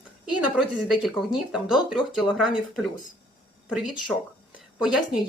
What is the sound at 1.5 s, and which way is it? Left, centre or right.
Speech, centre.